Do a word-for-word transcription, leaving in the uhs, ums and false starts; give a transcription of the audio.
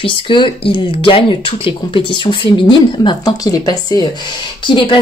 Puisqu'il gagne toutes les compétitions féminines maintenant qu'il est passé, qu'il est passé.